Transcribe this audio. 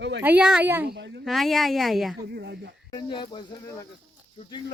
या या, हा, या या या. शूटिंग.